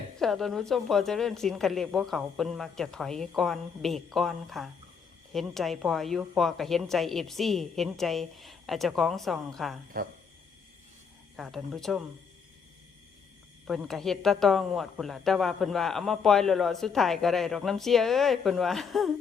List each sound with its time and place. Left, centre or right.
0.2 s speech: centre
10.0 s speech: right
11.3 s speech: centre
13.7 s speech: centre